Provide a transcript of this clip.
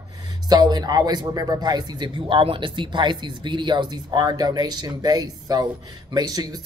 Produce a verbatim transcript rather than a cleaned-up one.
So, and always remember, Pisces, if you are wanting to see Pisces videos, these are donation based. So make sure you